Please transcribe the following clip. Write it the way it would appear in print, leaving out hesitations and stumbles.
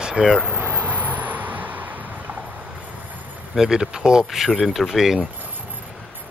Here. Maybe the Pope should intervene.